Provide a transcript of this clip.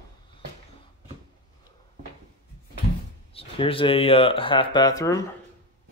So here's a half bathroom.